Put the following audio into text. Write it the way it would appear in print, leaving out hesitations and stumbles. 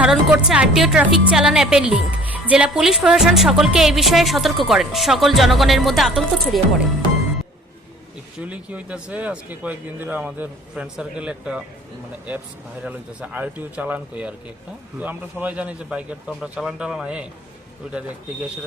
ধারণ করছে RTO traffic চালান অ্যাপের লিঙ্ক। জেলা পুলিশ প্রশাসন সকলকে এই বিষয়ে সতর্ক করেন। সকল জনগণের মধ্যে আতঙ্ক ছড়িয়ে পড়ে। অ্যাকচুয়ালি কি হইতাছে, আজকে কয়েকদিন ধরে আমাদের ফ্রেন্ড সার্কেলে একটা মানে অ্যাপস ভাইরাল হইতাছে, আরটিও চালান কই আর কি একটা। তো আমরা সবাই জানি যে বাইকের তো আমরা চালান টালান আয়ে, ওইটা দেখতে গিয়ে সেটা।